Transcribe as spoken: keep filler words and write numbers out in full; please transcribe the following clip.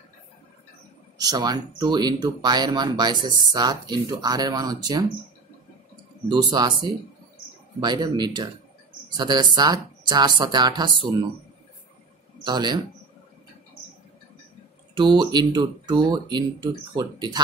সমান two into পায়ের মান বাইশের সাত ইন্টু আর এর মান হচ্ছে দুশো আশি বাইরে মিটার, সাত সাত চার সাতে আঠাশ শূন্য, তাহলে two into two into forty.